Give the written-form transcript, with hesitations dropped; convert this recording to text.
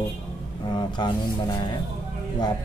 कानून बनाया है वो आप।